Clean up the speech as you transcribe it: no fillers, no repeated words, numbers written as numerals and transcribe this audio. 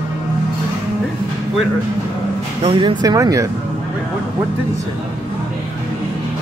Wait, No, he didn't say mine yet. Wait, what did he say?